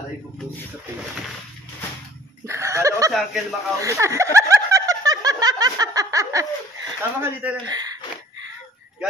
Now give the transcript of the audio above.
Ipopost ko sa page. Kala ko si Uncle Macau. Tama ka dito na.